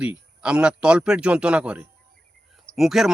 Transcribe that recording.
আপনার তলপেট যন্ত্রণা করে, মুখের।